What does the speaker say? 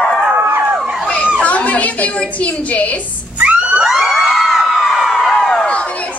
Okay, how many of you are Team Jace? How many are